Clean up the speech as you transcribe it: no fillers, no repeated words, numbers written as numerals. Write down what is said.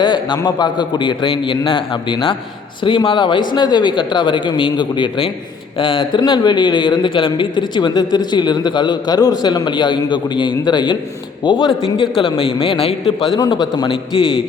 நம்ம பார்க்கக்கூடிய ட்ரெயின் என்ன அப்படின்னா ஸ்ரீ மாதா வைஷ்ணோதேவி கட்ரா வரைக்கும் இயங்கக்கூடிய ட்ரெயின். திருநெல்வேலியிலிருந்து கிளம்பி திருச்சி வந்து திருச்சியிலிருந்து கரூர் செல்லும் வழியாக இயங்கக்கூடிய இந்த ரயில் ஒவ்வொரு திங்கட்கிழமையுமே நைட்டு 11:10 மணிக்கு.